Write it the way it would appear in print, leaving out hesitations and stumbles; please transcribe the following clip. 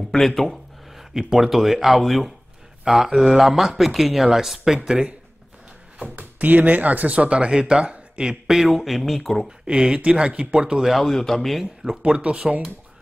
Completo y puerto de audio. La más pequeña, la Spectre, tiene acceso a tarjeta, pero en micro. Tienes aquí puerto de audio también. Los puertos son